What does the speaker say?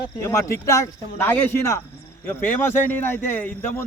ఇక మా tick talk నాగేషీనా ఇక ఫేమస్ అయింది ఈయన అయితే ఇంతకుముందు.